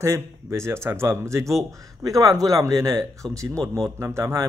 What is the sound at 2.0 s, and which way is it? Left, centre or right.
A man's voice, right.